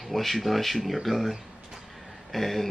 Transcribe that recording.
Once you're done shooting your gun and